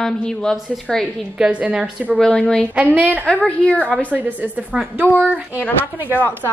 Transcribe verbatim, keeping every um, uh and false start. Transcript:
Um, he loves his crate. He goes in there super willingly. And then over here, obviously this is the front door, and I'm not gonna go outside.